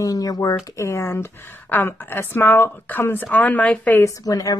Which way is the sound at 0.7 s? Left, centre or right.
Left.